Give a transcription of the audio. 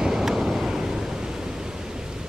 (no speech)